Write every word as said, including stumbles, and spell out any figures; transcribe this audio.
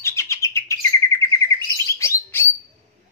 (no speech)